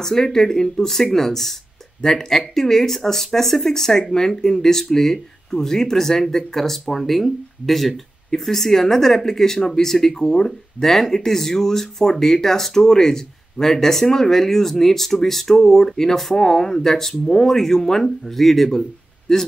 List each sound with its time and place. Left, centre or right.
0.0 s speech: centre
18.2 s a man's voice: centre